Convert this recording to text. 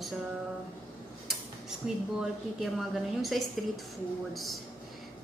Sa squid ball, kikiam, mga ganun. Yung sa street foods.